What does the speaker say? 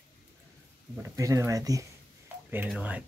ඔබට පෙනෙනවා ඇති, පෙනෙනවා ඇති.